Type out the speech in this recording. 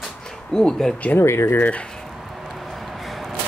Ooh, we got a generator here.